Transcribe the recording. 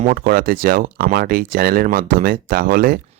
Promote করাতে চাও আমার এই চ্যানেলের মাধ্যমে, তাহলে।